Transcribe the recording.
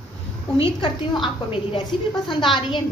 उम्मीद करती हूँ आपको मेरी रेसिपी पसंद आ रही है।